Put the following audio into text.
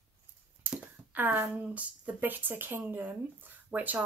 and The Bitter Kingdom, which are